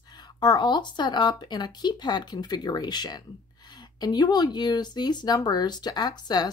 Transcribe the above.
are all set up in a keypad configuration, and you will use these numbers to access